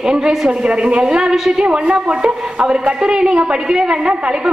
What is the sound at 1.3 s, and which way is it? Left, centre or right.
Speech, centre.